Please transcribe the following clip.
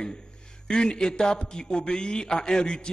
Une étape qui obéit à un rituel.